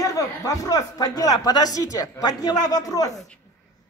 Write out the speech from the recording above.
Первый вопрос подняла, подождите, подняла вопрос.